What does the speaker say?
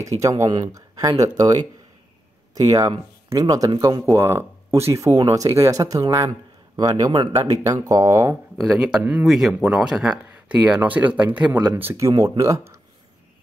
Thì trong vòng hai lượt tới thì những đòn tấn công của Urshifu nó sẽ gây ra sát thương lan, và nếu mà địch đang có giống như ấn nguy hiểm của nó chẳng hạn thì nó sẽ được đánh thêm một lần skill 1 nữa.